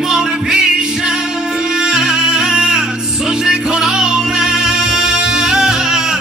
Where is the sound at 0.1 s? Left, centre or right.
Centre.